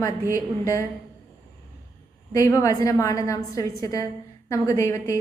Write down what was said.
മധ്യേ ഉണ്ട്. ദൈവവചനമാണ് നാം ശ്രവിച്ചത്. നമുക്ക് ദൈവത്തെ